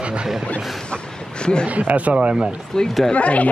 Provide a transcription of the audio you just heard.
That's not what I meant. That